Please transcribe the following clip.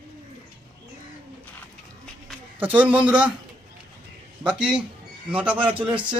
তো চলুন বন্ধুরা, বাকি 9টা পায়রা চলে এসছে।